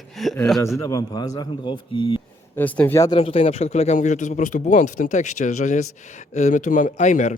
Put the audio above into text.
Da sind aber ein paar Sachen drauf, die Z tym wiadrem tutaj na przykład kolega mówi, że to jest po prostu błąd w tym tekście, że jest, my tu mamy Eimer.